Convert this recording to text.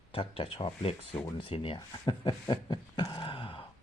ชักจะชอบเลข0สิเนี่ย